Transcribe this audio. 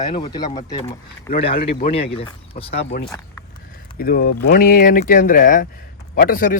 ಏನೂ ಗೊತ್ತಿಲ್ಲ. ಮತ್ತೆ ನೋಡಿ, ಆಲ್ರೆಡಿ ಬೋಣಿ ಆಗಿದೆ, ಹೊಸ ಬೋಣಿ. ಇದು ಬೋಣಿ ಏನಕ್ಕೆ ಅಂದರೆ ವಾಟರ್ ಸರ್ವಿಸ್.